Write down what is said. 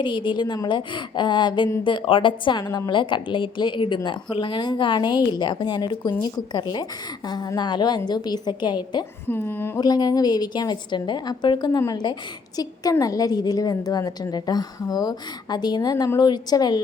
രീതിയിൽ നമ്മൾ വെന്ത് ഉടച്ചാണ് നമ്മൾ കട്ട്ലേറ്റിൽ ഇടുന്നത്. ഉരുളൻകിഴങ്ങ് കാണേയില്ല. അപ്പോൾ ഞാനൊരു കുഞ്ഞു കുക്കറിൽ നാലോ അഞ്ചോ പീസൊക്കെ ആയിട്ട് ഉരുളൻകിഴങ്ങ് വേവിക്കാൻ വെച്ചിട്ടുണ്ട്. അപ്പോഴേക്കും നമ്മളുടെ ചിക്കൻ നല്ല രീതിയിൽ വെന്ത് വന്നിട്ടുണ്ട് കേട്ടോ. അപ്പോൾ അതിൽ നിന്ന് നമ്മൾ ഒഴിച്ച വെള്ളം.